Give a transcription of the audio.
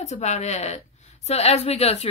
That's about it. So as we go through